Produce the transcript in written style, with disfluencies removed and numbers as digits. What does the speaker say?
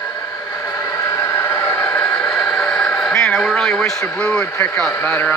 Man, I really wish the blue would pick up better.